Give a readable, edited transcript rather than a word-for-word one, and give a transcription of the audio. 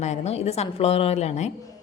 ഇത് സൺഫ്ലവർ ഓയിലാണ്.